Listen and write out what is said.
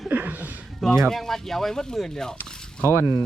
นี่ครับ แมงมาเดียวไว้หมดหมื่นเดียว เขาอัน